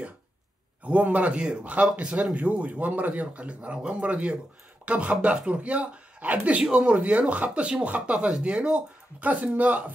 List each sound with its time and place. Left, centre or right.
0.8 s speech: right